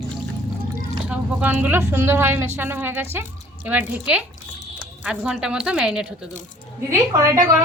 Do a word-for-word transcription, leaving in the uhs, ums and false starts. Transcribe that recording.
সব উপকরণগুলো সুন্দরভাবে মেশানো হয়ে গেছে। এবার ঢেকে আধ ঘন্টা মতো ম্যারিনেট হতে দেবো। দিদি, কড়াইটা গরম।